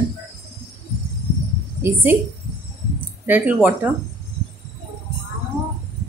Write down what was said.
Easy? Little water.